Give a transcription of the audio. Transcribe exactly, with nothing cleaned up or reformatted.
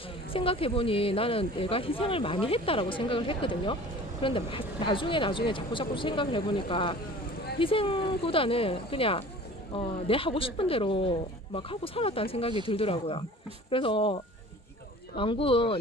생각해보니 나는 내가 희생을 많이 했다라고 생각을 했거든요. 그런데 마- 나중에 나중에 자꾸 자꾸 생각을 해보니까 희생보다는 그냥 어, 내 하고 싶은 대로 막 하고 살았다는 생각이 들더라고요. 그래서 왕군.